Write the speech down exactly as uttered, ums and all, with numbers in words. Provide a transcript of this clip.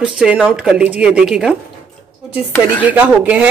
Strain out कर लीजिए। देखिएगा कुछ इस तरीके का हो गया है।